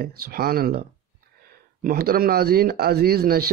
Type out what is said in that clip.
सुभान अल्लाह। मोहतरम नाज़रीन, अज़ीज़ नशा।